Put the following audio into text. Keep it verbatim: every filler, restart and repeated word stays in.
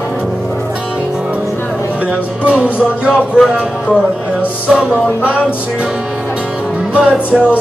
There's booze on your breath, but there's some on mine too. Mud tells.